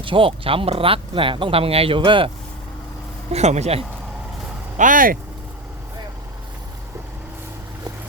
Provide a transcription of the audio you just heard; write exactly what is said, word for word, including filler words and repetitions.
โชคช้ำรักนะต้องทำไงโชเฟอร์ ไม่ใช่ ไป